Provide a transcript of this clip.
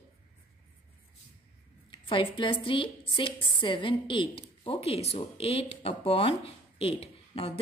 5 plus 3, 6, 7, 8. Okay, so 8 upon 8. Now